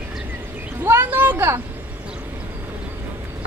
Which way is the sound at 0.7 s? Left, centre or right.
Right.